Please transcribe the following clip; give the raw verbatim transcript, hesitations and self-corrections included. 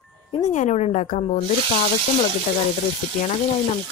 ഇന്ന് ഞാനിവിടെ ഉണ്ടാക്കാൻ പോകുന്നത് ഒരു പാവയ്ക്ക മുളകിട്ട കറിയുടെ റെസിപ്പിയാണ്. അതിനായി നമുക്ക്